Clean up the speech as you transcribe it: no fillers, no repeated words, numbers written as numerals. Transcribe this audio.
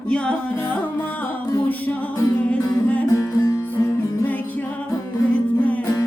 Yarama boşa melhem sürme kâr etmez.